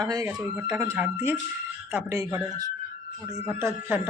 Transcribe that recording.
হয়ে গেছে, ওই ঘরটা এখন ঝাড় দিয়ে তারপরে এই ঘরে আসবো। পরে এই ঘরটা ফ্যানটা।